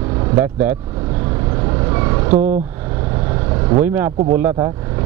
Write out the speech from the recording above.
That's that. तो वही मैं आपको बोल रहा था।